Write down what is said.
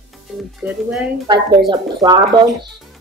In a good way. Like there's a problem.